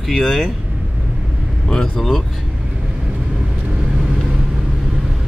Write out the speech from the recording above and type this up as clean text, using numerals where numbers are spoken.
There, worth a look.